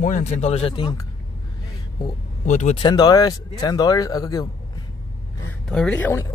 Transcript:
More than $10, I think. With $10, I could get. Do I really only?